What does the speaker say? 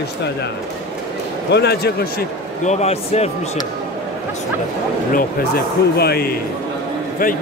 دادن. خب نتیجه کشتی 2-0 می‌شه لوپز کوبایی. فکر.